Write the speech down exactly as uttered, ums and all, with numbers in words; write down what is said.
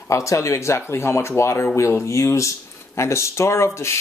I'll tell you exactly how much water we'll use. And the star of the